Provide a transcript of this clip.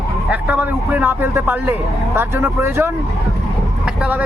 একটাভাবে উপরে না ফেলতে পারলে তার জন্য প্রয়োজন একটাভাবে।